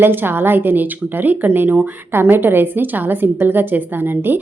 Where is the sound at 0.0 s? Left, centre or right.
Right.